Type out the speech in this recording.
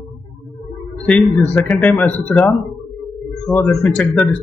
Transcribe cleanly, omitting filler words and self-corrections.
See, this is second time I switched on. So let me check the display.